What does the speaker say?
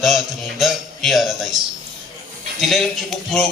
Dağıtımında bir aradayız. Dilerim ki bu program